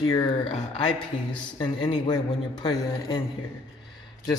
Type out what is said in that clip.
Your eyepiece in any way when you're putting it in here. Just